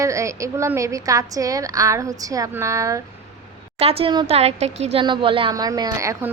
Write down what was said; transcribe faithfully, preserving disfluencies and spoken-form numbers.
এগুলো মেবি কাচের, আর হচ্ছে আপনার কাচের মতো আরেকটা কি যেন বলে, আমার এখন।